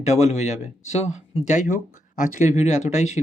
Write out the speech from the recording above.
Double হয়ে যাবে। So যাই হোক, আজকের ভিডিও এতটাই ছিল।